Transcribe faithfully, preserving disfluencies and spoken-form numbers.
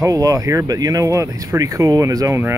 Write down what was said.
Whole lot here, but you know what? He's pretty cool in his own right.